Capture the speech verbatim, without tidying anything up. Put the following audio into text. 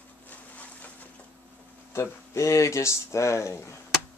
The biggest thing.